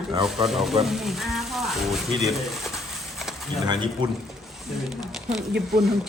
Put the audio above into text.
เอาก่อน เอาก่อน โอ้ ที่เด็ด กินอาหารญี่ปุ่น ญี่ปุ่น